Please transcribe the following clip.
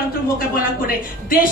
মোকাবেলা করে দেশ।